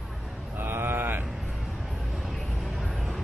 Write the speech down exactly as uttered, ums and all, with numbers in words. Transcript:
Đấy.